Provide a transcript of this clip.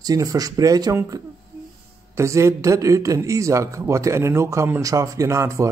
Siene Vespräakjunk, dee säd dit ut: En Isaak woat die eene Nokomenschoft jenant woaren.